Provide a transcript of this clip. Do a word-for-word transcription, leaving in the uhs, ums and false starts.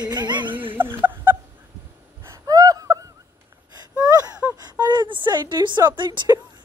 I didn't say do something to